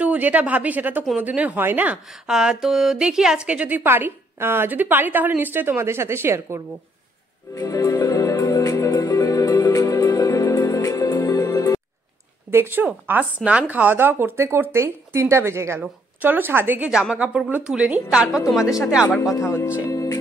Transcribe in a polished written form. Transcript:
যেটা ভাবি সেটা তো কোনোদিনই হয় না। তো দেখি আজকে যদি পারি তাহলে নিশ্চয়ই তোমাদের সাথে শেয়ার করব। দেখছো, আজ স্নান খাওয়া দাওয়া করতে করতেই 3টা বেজে গেল। চলো ছাদে গিয়ে জামা কাপড়গুলো তুলে নিই, তারপর তোমাদের সাথে আবার কথা হচ্ছে।